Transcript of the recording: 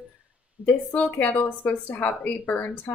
This little candle is supposed to have a burn time.